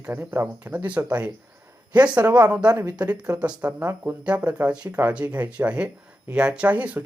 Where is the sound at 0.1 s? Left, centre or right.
Right.